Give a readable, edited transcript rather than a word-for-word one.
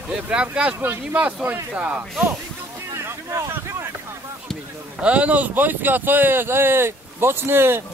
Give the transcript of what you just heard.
Ty bramkarz, bo nie ma słońca. Ej, no z boiska, co jest? Ej, boczny!